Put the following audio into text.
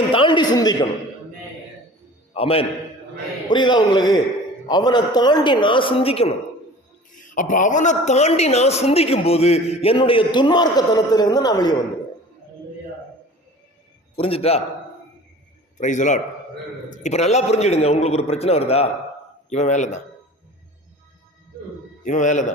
தாண்டி சிந்திக்கணும். ஆமென். புரியுதா உங்களுக்கு? அவனை தாண்டி நான் சிந்திக்கணும். அப்ப அவனை தாண்டி நான் சிந்திக்கும் போது என்னுடைய துன்மார்க்கத்தனத்திலிருந்து நான் வெளியே வந்துடுவேன். புரிஞ்சுட்டா? Praise Lord. இப்ப நல்லா புரிஞ்சுடுங்க. உங்களுக்கு ஒரு பிரச்சனை வருதா? இவன் வேலை தான், இவன் வேலை தான்.